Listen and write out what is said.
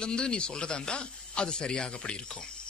நீ சொல்றதா இருந்தா அது சரியாகப்படி இருக்கும்.